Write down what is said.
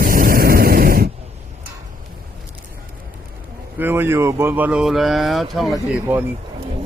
คือมาอยู่บนบอลลูนแล้วช่องละกี่คน